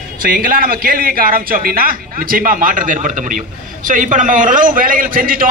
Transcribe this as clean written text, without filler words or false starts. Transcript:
So எங்கெல்லாம் நம்ம கேள்வி கேட்க ஆரம்பிச்சோம் அப்படின்னா நிச்சயமா மாற்றத்தை ஏற்படுத்த முடியும். ஸோ இப்போ நம்ம ஓரளவு வேலைகள் செஞ்சிட்டோம்.